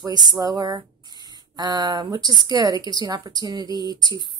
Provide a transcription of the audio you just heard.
Way slower, which is good. It gives you an opportunity to